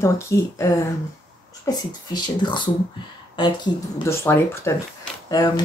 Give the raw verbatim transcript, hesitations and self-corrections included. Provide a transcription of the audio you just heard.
Então aqui, uma espécie de ficha de resumo aqui do, da história, portanto, um,